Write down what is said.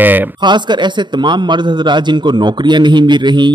है। खासकर ऐसे तमाम मर्द हजरात जिनको नौकरियां नहीं मिल रही।